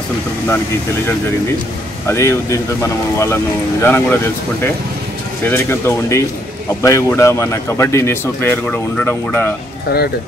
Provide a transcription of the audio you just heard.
మిత్ర బృందానికి తెలియజేయడం జరిగింది. అదే ఉద్దేశంతో మనము వాళ్ళను విధానం కూడా తెలుసుకుంటే పేదరికంతో ఉండి అబ్బాయి కూడా మన కబడ్డీ నేషనల్ ప్లేయర్ కూడా ఉండడం కూడా.